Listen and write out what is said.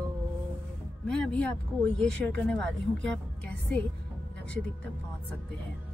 तो मैं अभी आपको ये शेयर करने वाली हूँ कि आप कैसे लक्षद्वीप तक पहुँच सकते हैं।